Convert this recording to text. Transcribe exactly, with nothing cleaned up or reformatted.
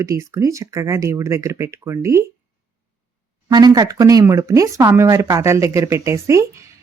తీసుకుని చక్కగా దేవుడి దగ్గర పెట్టుకోండి. మనం కట్టుకునే ఈ ముడుపుని స్వామివారి పాదాల దగ్గర పెట్టేసి.